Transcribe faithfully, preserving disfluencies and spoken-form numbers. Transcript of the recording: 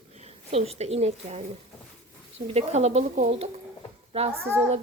Sonuçta inek yani. Şimdi bir de kalabalık olduk. Rahatsız olabilir.